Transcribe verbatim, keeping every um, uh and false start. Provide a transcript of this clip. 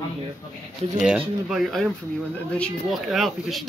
Here. She Yeah. didn't buy your item from you, and, and then she walked out because she.